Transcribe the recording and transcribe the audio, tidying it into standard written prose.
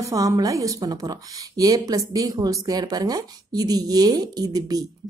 Formula use பண்ண போகிறோம். A plus B whole square பாருங்க, இது ஏ, இது பி.